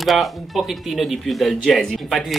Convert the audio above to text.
Va un pochettino di più dal jazz, infatti si